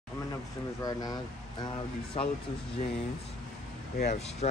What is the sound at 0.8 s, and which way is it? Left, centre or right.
Speech, centre.